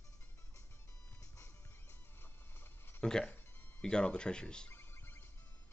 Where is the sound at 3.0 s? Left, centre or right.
Centre.